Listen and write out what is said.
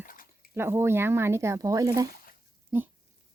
เลาะโหยางมานี่ก็พออีกแล้วได้ นี่